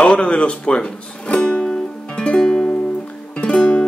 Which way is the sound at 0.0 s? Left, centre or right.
Left.